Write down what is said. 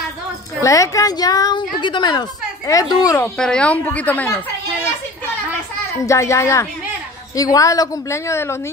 La Eka ya un poquito menos. Es duro, pero ya un poquito menos. Ya. Igual los cumpleaños de los niños.